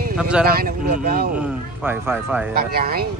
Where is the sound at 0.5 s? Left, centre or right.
Right.